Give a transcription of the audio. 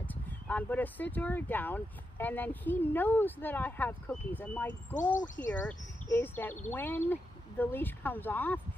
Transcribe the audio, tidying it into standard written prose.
But Isidore down, and then he knows that I have cookies. And my goal here is that when the leash comes off,